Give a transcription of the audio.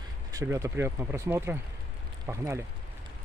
Так что, ребята, приятного просмотра. Погнали!